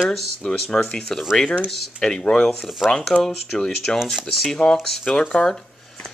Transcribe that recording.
Louis Murphy for the Raiders, Eddie Royal for the Broncos, Julius Jones for the Seahawks, filler card.